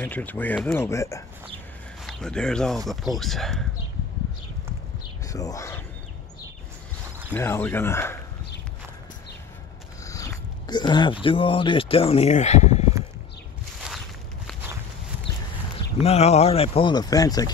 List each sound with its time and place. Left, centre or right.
0.0 s speech: centre
5.3 s speech: centre
7.3 s speech: centre
10.0 s speech: centre
16.0 s speech: left